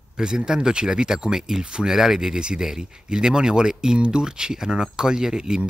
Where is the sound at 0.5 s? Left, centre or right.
Centre.